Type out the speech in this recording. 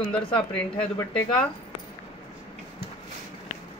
सुंदर सा प्रिंट है दुपट्टे का।